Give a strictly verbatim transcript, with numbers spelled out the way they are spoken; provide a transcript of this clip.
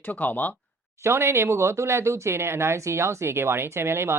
ထွတ်ခေါင်မှာရှုံးနေနေမှုကိုသူ့လက်သူ့ခြေနဲ့အနိုင်ဆီရောက်စေခဲ့ပါတယ်။ချန်ပီယံလိမှာ။